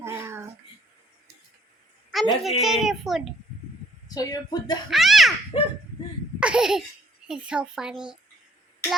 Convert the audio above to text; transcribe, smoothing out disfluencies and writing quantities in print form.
I'm That's it. your food. So you put down. It's so funny.